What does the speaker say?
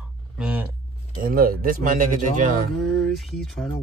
Man, and look, this my nigga DeJohn. He's trying to.